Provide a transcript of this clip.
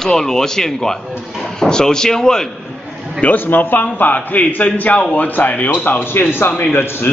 做螺线管。首先问，有什么方法可以增加我载流导线上面的磁？